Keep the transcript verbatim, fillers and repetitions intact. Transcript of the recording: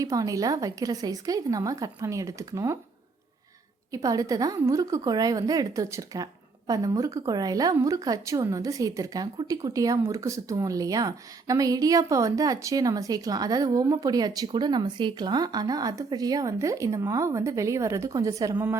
பானையில் வைக்கிற சைஸ்க்கு இது நம்ம கட் பண்ணி எடுத்துக்கணும். இப்போ அடுத்ததாக முறுக்கு குழாய் வந்து எடுத்து வச்சுருக்கேன். இப்போ அந்த முறுக்கு குழாயில் முறுக்கு அச்சு ஒன்று வந்து சேர்த்துருக்கேன். குட்டி குட்டியாக முறுக்கு சுற்றுவோம் இல்லையா, நம்ம இடியாப்பம் வந்து அச்சே நம்ம சேர்க்கலாம். அதாவது ஓமப்பொடி அச்சு கூட நம்ம சேர்க்கலாம். ஆனால் அது வழியாக வந்து இந்த மாவு வந்து வெளியே வர்றது கொஞ்சம் சிரமமாக.